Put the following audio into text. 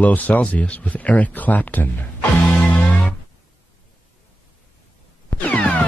Below Celsius with Eric Clapton.